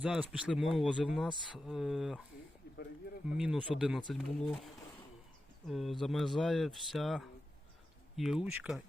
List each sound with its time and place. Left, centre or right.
0.0 s speech: centre
2.6 s a sound: left
3.3 s speech: centre